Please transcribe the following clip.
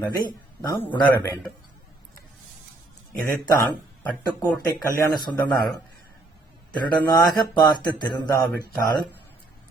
என்பதை நாம் உணர வேண்டும். இதைத்தான் பட்டுக்கோட்டை கல்யாண சுந்தரனார் திருடனாக பார்த்து திருந்தாவிட்டால்.